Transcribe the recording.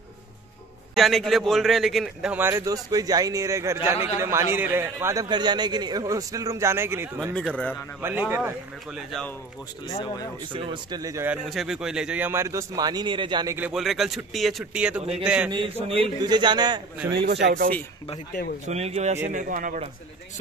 जाने के लिए बोल रहे हैं लेकिन हमारे दोस्त कोई जा ही नहीं रहे, घर जाने के लिए मान ही नहीं रहे। माधव घर जाना है कि नहीं, हॉस्टल रूम जाना है कि नहीं? मन नहीं कर रहा यार, मन नहीं कर रहा है। मेरे को ले जाओ हॉस्टल, ले जाओ भाई, इसे हॉस्टल ले जाओ यार, मुझे भी कोई ले जाओ। ये हमारे दोस्त मान ही नहीं रहे जाने के लिए, बोल रहे कल छुट्टी है, छुट्टी है तो घूमते हैं। सुनील तुझे जाना है? सुनील को शाउट आउट, बस इतना ही बोल। सुनील की वजह से मेरे को आना पड़ा।